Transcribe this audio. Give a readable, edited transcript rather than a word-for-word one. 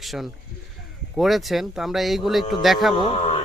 করেছেন। তো আমরা এইগুলো একটু দেখাবো।